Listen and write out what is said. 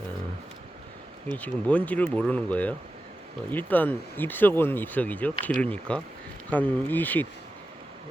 이게 지금 뭔지를 모르는 거예요. 일단 입석은 입석이죠. 기르니까 한 20,